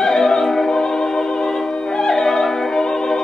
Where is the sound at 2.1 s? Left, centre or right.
Centre.